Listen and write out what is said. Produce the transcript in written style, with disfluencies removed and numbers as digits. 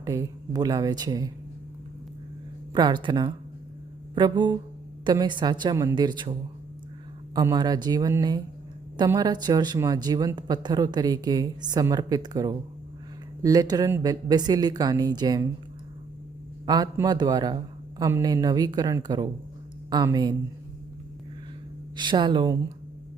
માટે બોલાવે છે. પ્રાર્થના. પ્રભુ, તમે સાચા મંદિર છો. અમારા જીવનને તમારા ચર્ચમાં જીવંત પથ્થરો તરીકે સમર્પિત કરો. લેટરન બેસિલિકાની જેમ આત્મા દ્વારા અમને નવીકરણ કરો. આમેન. શાલોમ.